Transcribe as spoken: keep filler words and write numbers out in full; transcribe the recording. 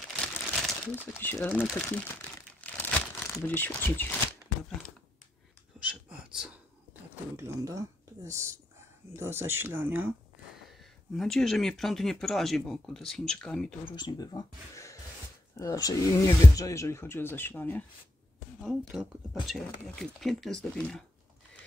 To jest jakiś element taki, to będzie świecić. Dobra. Proszę bardzo. Tak to wygląda. To jest do zasilania. Mam nadzieję, że mnie prąd nie porazi, bo kurde, z Chińczykami to różnie bywa. Raczej im nie wierzę, jeżeli chodzi o zasilanie. Ale to, patrzcie, jakie piękne zdobienia.